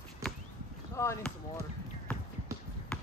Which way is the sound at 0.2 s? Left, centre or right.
Centre.